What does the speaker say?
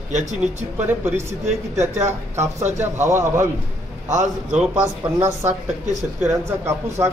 याची निश्चितपणे परिस्थिती आहे की त्याच्या कापसाच्या भावाअभावी आज जवळपास 50-60% शेतकऱ्यांचा कापूस हा.